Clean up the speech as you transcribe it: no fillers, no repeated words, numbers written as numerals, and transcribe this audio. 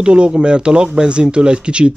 Dolog, mert a lakbenzintől egy kicsit